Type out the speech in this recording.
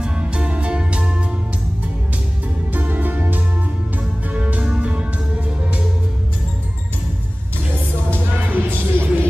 Kresowiaku.